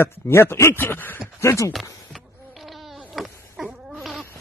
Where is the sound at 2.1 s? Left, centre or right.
Centre.